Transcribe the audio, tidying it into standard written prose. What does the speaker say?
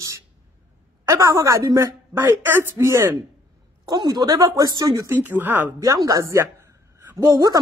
Ebe ahụ ga-adị mee by 8 p.m. Come with whatever question you think you have. Bịa ngazi ya. But what